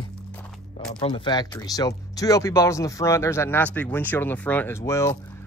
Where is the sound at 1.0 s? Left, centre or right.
Centre.